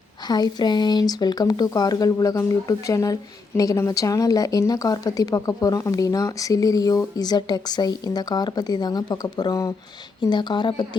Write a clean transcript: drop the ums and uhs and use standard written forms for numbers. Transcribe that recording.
Hi friends, welcome to கார்கள் உலகம் YouTube channel. இன்றைக்கி நம்ம சேனலில் என்ன கார் பற்றி பார்க்க போகிறோம் அப்படின்னா, செலிரியோ ZXi இந்த கார் பற்றி தாங்க பார்க்க போகிறோம். இந்த காரை பற்றி.